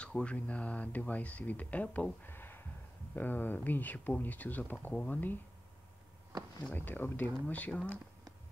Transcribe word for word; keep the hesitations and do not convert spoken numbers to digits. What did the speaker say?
Схожий на девайс від Apple. Е, Він ще повністю запакований. Давайте обдивимось його.